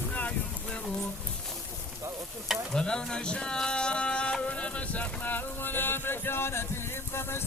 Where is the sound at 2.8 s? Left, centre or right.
Centre; by 6.6 s left.